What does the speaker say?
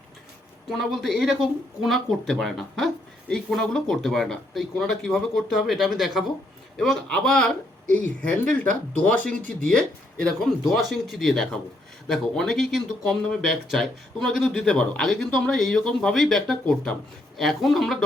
কোনা বলতে এইরকম কোনা করতে পারে না, হ্যাঁ, এই কোনাগুলো করতে পারে না। তো এই কোনাটা কীভাবে করতে হবে এটা আমি দেখাবো। এবং আবার এই হ্যান্ডেলটা 10 ইঞ্চি দিয়ে, এরকম 10 ইঞ্চি দিয়ে দেখাবো। দেখো অনেকেই কিন্তু কম দামে ব্যাগ চায়, তোমরা কিন্তু দিতে পারো। আগে কিন্তু আমরা এইরকমভাবেই ব্যাগটা করতাম, এখন আমরা।